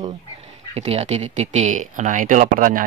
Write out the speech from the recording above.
Itu ya, titik-titik. Nah, itulah pertanyaan.